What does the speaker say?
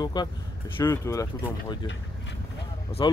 És őtőle tudom, hogy az